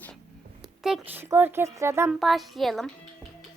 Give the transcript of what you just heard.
Tek kişilik orkestradan başlayalım.